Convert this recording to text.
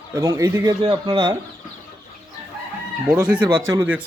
এবং এইদিকে যে আপনারা বড় সাইজের বাচ্চাগুলো দেখছেন।